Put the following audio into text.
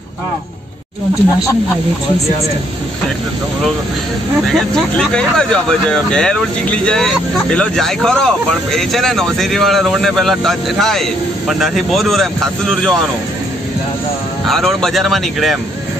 Onto National Highway 360. મેં કે ચીખલી કઈ બાજુ આ બાજુ? બે રોડ ચીખલી જાય, પેલો જાય ખરો, પણ એ છે ને નવસેરી વાળા રોડ ને પેલા ટચ થાય, પણ ત્યાંથી બહુ દૂર એમ, ખાસું દૂર જવાનું. આ રોડ બજારમાં નીકળે એમ.